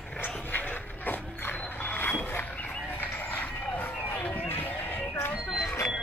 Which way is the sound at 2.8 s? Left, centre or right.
Left.